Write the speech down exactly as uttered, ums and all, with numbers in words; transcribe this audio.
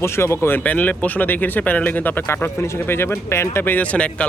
অবশ্যই অবাক হবেন। প্যানেলের পোর্শনে দেখিয়ে দিচ্ছে, প্যানেলে কিন্তু আপনার কাটওয়ার্ক ফিনিশিং পেয়ে যাবেন। প্যান্টটা পেয়ে যাচ্ছেন এক কালার।